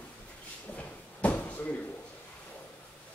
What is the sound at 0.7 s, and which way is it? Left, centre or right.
Drawer open or close, centre.